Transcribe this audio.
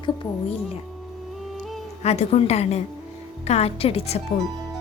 പോയില്ല. അതുകൊണ്ടാണ് കാറ്റടിച്ചപ്പോൾ.